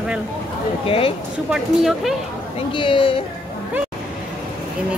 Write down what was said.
Well, Okay. Support me, okay? Thank you. Ini.